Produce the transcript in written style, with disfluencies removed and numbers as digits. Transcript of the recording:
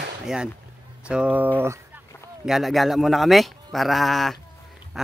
Ayan. So gala-gala muna kami para.